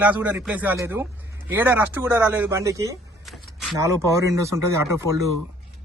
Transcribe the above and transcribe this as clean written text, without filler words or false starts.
Glass కూడా replace కాలేదు, ఏడ రస్ట్ కూడా రాలేదు బండికి. నాలుగు పవర్ విండోస్ ఉంటుంది, ఆటో ఫోల్డ్.